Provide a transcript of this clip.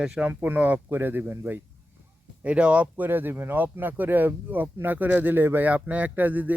সম্পূর্ণ অফ করে দিবেন ভাই, এটা অফ করে দিবেন। অফ না করে দিলে ভাই আপনি একটা যদি